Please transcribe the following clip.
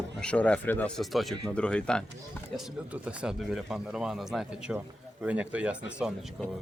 А що рефері дав свисточок на другий тайм? Я собі тут сяду біля пана Романа, знаєте що? Він як то ясне сонечко.